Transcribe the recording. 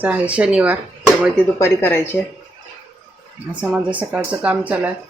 आहे शनिवार, त्यामुळे ती दुपारी करायची आहे. असं माझं सकाळचं काम चालू आहे.